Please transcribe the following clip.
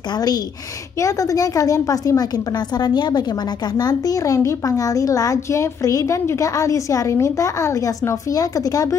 Sekali. Ya, tentunya kalian pasti makin penasaran ya bagaimanakah nanti Randy Pangalila, Jeffrey, dan juga Alicia Rininta alias Novia ketika